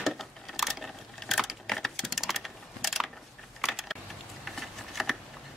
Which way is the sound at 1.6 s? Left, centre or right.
Centre.